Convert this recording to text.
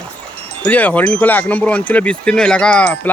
বলছি হরিণখোলা 1 নম্বর অঞ্চলের বিস্তীর্ণ এলাকা।